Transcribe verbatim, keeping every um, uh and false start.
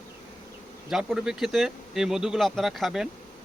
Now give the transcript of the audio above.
যার পরিপ্রেক্ষিতে এই মধুগুলো আপনারা খাবেন।